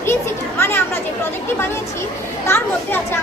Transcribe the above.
Green city মানে আমরা যে প্রজেক্টটি বানিয়েছি তার মধ্যে আছে।